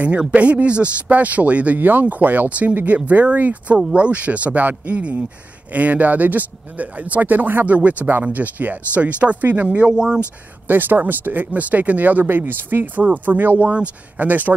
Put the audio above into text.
And your babies, especially the young quail, seem to get very ferocious about eating, and it's like they don't have their wits about them just yet. So you start feeding them mealworms, they start mistaking the other baby's feet for mealworms, and they start